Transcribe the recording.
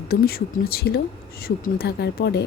একদমই শুকনো ছিল। শুকনো থাকার পরে।